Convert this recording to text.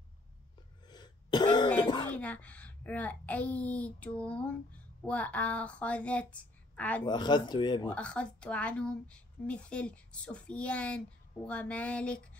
الذين رأيتهم وأخذت يا ابني. وأخذت عنهم مثل سفيان ومالك.